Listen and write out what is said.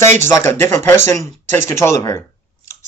Stage is like a different person takes control of her.